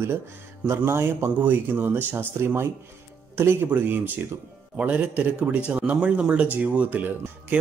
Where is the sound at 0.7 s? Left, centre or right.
Right.